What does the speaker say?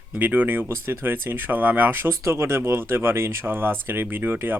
Video নিয়ে উপস্থিত হয়েছি। ইনশাআল্লাহ আমি আশ্বস্ত করে বলতে পারি, ইনশাআল্লাহ আজকের এই ভিডিওটি।